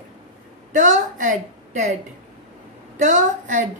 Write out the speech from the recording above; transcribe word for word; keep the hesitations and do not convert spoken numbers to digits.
T ed Ted, T ed.